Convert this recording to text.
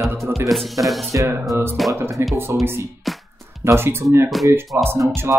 Tyhle ty věci, které prostě s tou elektrotechnikou souvisí. Další, co mě jakoby škola asi naučila,